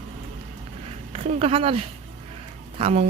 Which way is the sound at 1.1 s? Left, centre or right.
Right.